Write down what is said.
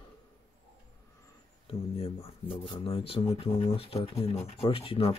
Tu nie ma. Dobra, no i co my tu mamy ostatnie? No, kości na